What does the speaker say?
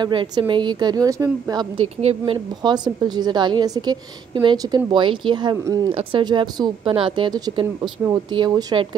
Bread से मैं ये कर रही हूँ और इसमें आप देखेंगे मैंने बहुत सिंपल चीज़ें डाली हैं, जैसे कि मैंने चिकन बॉईल किया है। अक्सर जो है आप सूप बनाते हैं तो चिकन उसमें होती है, वो श्रेड।